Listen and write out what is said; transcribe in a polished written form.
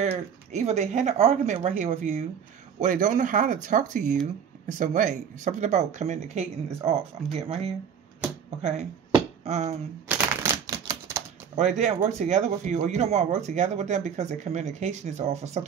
Either they had an argument right here with you, or they don't know how to talk to you in some way. Something about communicating is off. I'm getting right here. Okay. Or they didn't work together with you, or you don't want to work together with them because their communication is off or something.